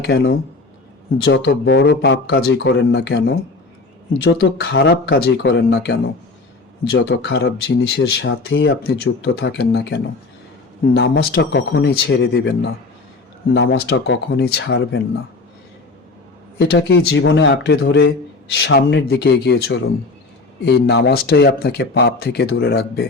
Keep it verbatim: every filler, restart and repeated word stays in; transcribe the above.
কেন, যত বড় পাপ কাজই করেন না কেন, যত খারাপ কাজই করেন না কেন, যত খারাপ জিনিসের সাথেই আপনি যুক্ত থাকেন না কেন, নামাজটা কখনোই ছেড়ে দিবেন না, নামাজটা কখনোই ছাড়বেন না। এটাকেই জীবনে আঁকড়ে ধরে সামনের দিকে এগিয়ে চলুন। এই নামাজটাই আপনাকে পাপ থেকে দূরে রাখবে।